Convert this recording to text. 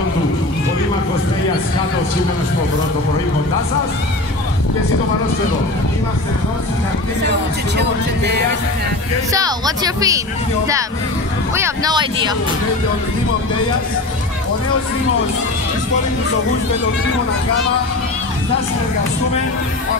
Ο Δήμαρχος Πέγιας κάτω σήμερα στο πρώτο πρωί κοντά σας και εσύ το παρόσφαιρο. Είμαστε εδώ συγχαρητήρια. So, what's your theme? Them. We have no idea. Με τον Δήμο Πέγιας, ο νέος Δήμος της πόλης Χρυσοχούς με τον Δήμο Ακάμα θα συνεργαστούμε.